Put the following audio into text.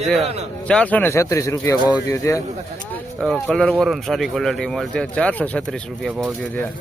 છે. 436 રૂપિયા ભાવ થયો છે. કલર વાળો ને સારી ક્વોલિટી માલ છે. 436 રૂપિયા ભાવ થયો છે.